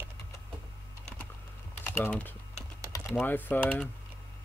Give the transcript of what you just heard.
Start Wi-Fi.